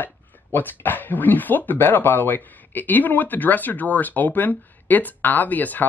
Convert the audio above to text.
When you flip the bed up, by the way, even with the dresser drawers open, it's obvious how